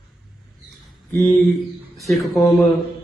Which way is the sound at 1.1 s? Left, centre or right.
Centre.